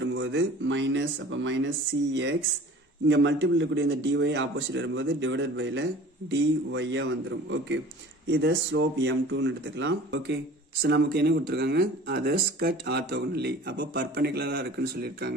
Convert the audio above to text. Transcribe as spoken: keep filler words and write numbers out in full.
வரும்போது மைனஸ், அப்போ minus CX, இங்கே மல்டிபிள் இருக்கக்கூடிய இந்த டிஒய் ஆப்போசிட் வரும்போது டிவைடட் பைல டிஒய்யாக வந்துடும். ஓகே, இதை ஸ்லோப் எம் டூன்னு எடுத்துக்கலாம். ஓகே, ஸோ நமக்கு என்ன கொடுத்துருக்காங்க? Others cut orthogonally, அப்போ பர்பண்டிகுலராக இருக்குன்னு சொல்லியிருக்காங்க.